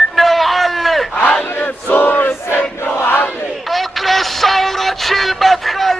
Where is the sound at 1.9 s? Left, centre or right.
Left.